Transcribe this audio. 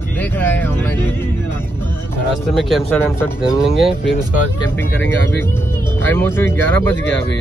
देख रहा है ऑनलाइन। रास्ते में कैंपसाइट वैम्पसाइट ढूंढ लेंगे, फिर उसका कैंपिंग करेंगे। अभी टाइम हो चुका 11 बज गया अभी।